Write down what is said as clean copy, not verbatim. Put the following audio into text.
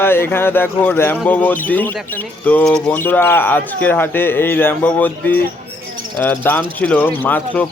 এখানে দেখো র্যাম্বো বদ্যি। তো বন্ধুরা, আজকের হাটে এই র্যাম্বো বদ্যি দাম ছিল মাত্র।